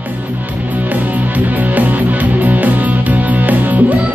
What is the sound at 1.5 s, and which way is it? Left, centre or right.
Music, right.